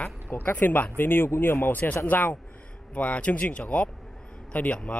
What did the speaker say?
Của các phiên bản Venue cũng như là màu xe sẵn giao và chương trình trả góp thời điểm.